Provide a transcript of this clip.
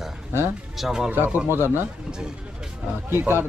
হ্যাঁ, চা খুব মজার না? জি। কি কার?